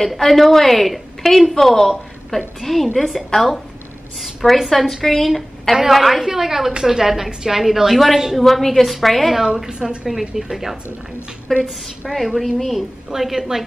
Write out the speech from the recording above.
Annoyed, painful, but dang, this e.l.f. spray sunscreen. Everybody, I know, I feel like I look so dead next to you. I need to like. You want me to spray it? No, because sunscreen makes me freak out sometimes. But it's spray. What do you mean? Like it